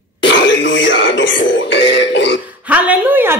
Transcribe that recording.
Hallelujah, adɔfoɔ, ɛyɛ on. Hallelujah.